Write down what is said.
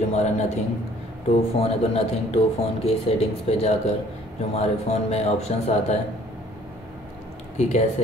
जो हमारा nothing 2 phone है तो नथिंग 2 फ़ोन की सेटिंग्स पे जाकर जो हमारे फ़ोन में ऑप्शंस आता है कि कैसे।